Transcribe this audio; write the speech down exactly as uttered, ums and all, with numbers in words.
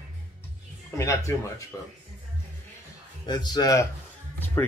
I mean, not too much, but it's, uh, it's pretty.